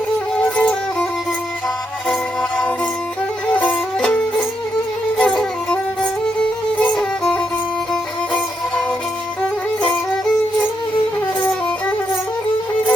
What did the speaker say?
(no speech)